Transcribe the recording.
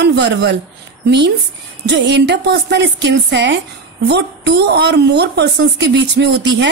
Verbal means जो interpersonal skills है वो टू और मोर पर्सन्स के बीच में होती है।